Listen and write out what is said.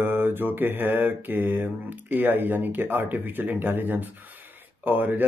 जो कि है कि AI यानी कि आर्टिफिशियल इंटेलिजेंस। और।